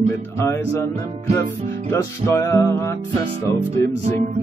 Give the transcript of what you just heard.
Mit eisernem Griff das Steuerrad fest auf dem sinkenden.